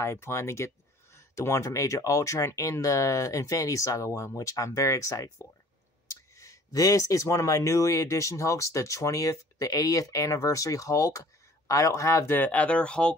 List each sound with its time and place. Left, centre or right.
0.0 s speech: left
12.3 s speech: left